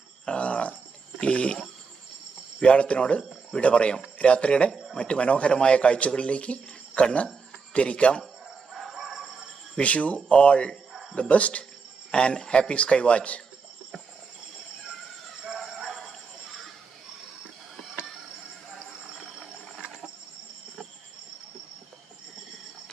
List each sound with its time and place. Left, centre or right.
0.3 s a sound: left
1.2 s a man's voice: left
2.6 s a man's voice: left
8.7 s music: centre
9.8 s a man's voice: left
15.5 s a sound: centre